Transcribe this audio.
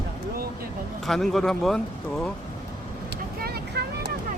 가는 거를 한번 또. 아, 그러네 카메라가.